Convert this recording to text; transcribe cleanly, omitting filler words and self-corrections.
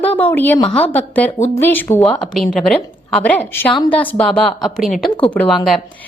பாபாவுடைய மகாபக்தர் உத்வேஷ் புவா அப்படின்றவர், அவரை ஷாம்தாஸ் பாபா அப்படின்னுட்டும் கூப்பிடுவாங்க.